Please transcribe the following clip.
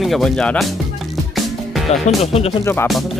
게 뭔지 알아? 자, 손 줘, 손 줘, 손 줘봐. 아빠 손 줘.